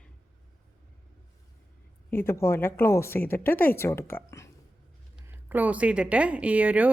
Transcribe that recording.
ഇതുപോലെ ക്ലോസ് ചെയ്തിട്ട് തയ്ച്ച് കൊടുക്കുക. ക്ലോസ് ചെയ്തിട്ട് ഈ ഒരു